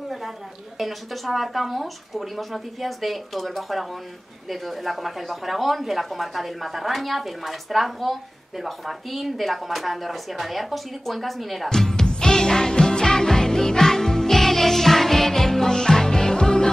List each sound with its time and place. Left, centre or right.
0.7 s a woman's voice: centre
11.7 s speech: centre
12.1 s music: centre